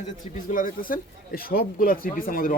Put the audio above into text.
যে থ্রি পিসগুলো দেখতেছেন, এই সবগুলা থ্রি পিস আমাদের।